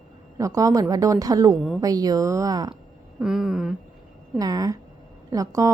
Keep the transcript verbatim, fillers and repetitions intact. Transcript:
แล้วก็เหมือนว่าโดนถลุงไปเยอะอะ อืม นะ แล้วก็